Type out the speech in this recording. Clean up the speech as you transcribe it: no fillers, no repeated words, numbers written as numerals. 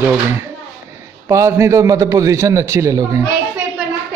जाओगे, पास नहीं तो मतलब पोजीशन अच्छी ले लोगे। एक पेपर में।